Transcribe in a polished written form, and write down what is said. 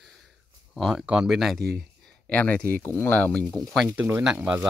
Đó, còn bên này thì em này thì cũng là mình cũng khoanh tương đối nặng và.